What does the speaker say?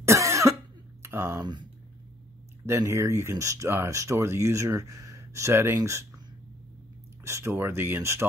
Then here you can store the user settings, store the install.